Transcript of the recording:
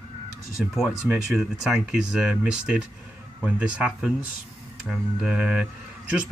So it's important to make sure that the tank is misted when this happens. And just